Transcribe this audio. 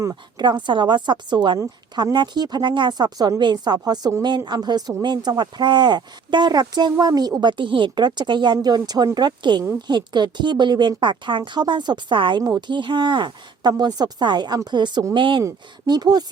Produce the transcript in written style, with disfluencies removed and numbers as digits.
รองสารวัตรสอบสวนทำหน้าที่พนักงานสอบสวนเวรสภ.สูงเม่นอำเภอสูงเม่นจังหวัดแพร่ ได้รับแจ้งว่ามีอุบัติเหตุรถจักรยานยนต์ชนรถเก๋งเหตุเกิดที่บริเวณปากทางเข้าบ้านศพสายหมู่ที่ 5 ตำบลศพสายอำเภอสูงเม่น มีผู้